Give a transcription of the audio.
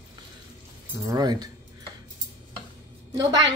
All right. No bang.